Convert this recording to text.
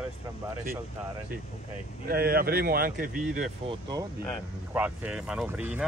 Strambare, sì, saltare. Sì. Okay. Avremo anche video e foto di qualche manovrina.